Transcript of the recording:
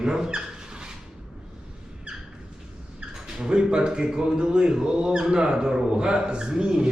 Випадки, коли головна дорога змінює.